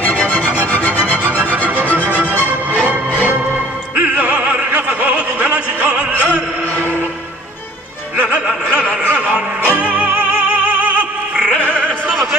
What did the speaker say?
Larga factotum della città, la la la la la la la la. Presto.